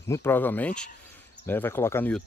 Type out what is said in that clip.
Muito provavelmente, né, vai colocar no YouTube.